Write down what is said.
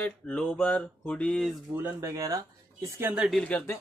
Lower, hoodies, woollen वगैरह इसके अंदर डील करते हैं।